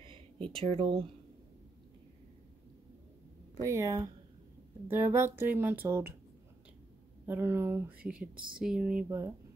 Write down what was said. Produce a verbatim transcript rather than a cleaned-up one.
A turtle. But yeah, they're about three months old. I don't know if you could see me, but.